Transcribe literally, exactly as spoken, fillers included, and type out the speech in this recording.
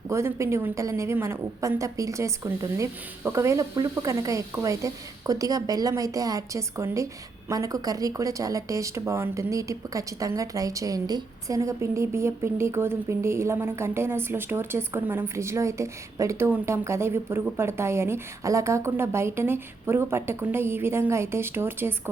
గోధుమ పిండి ఉంటలు అనేవి మన ఉప్పు అంతా పీల్చేసుకుంటుంది. ఒకవేళ పులుపు కనుక ఎక్కువైతే కొద్దిగా బెల్లం అయితే యాడ్ చేసుకోండి. మనకు కర్రీ కూడా చాలా టేస్ట్ బాగుంటుంది. ఈ టిప్ ఖచ్చితంగా ట్రై చేయండి. శనగపిండి, బియ్యపిండి, గోధుమ పిండి ఇలా మనం కంటైనర్స్లో స్టోర్ చేసుకొని మనం ఫ్రిడ్జ్లో అయితే పెడుతూ ఉంటాం కదా, ఇవి పురుగు పడతాయి అని. అలా కాకుండా బయటనే పురుగు పట్టకుండా ఈ విధంగా అయితే స్టోర్ చేసుకో.